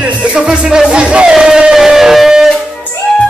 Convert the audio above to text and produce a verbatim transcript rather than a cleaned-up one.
It's official.